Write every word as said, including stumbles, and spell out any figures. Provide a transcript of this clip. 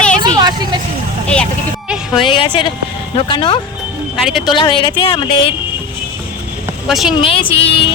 Washing machine. এই এত কিছু হয়ে গেছে ঢোকানো, গাড়িতে তোলা হয়ে গেছে আমাদের ওয়াশিং মেশিন।